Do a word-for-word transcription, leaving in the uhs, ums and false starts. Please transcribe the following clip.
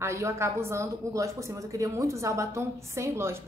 Aí eu acabo usando o gloss por cima, mas eu queria muito usar o batom sem gloss.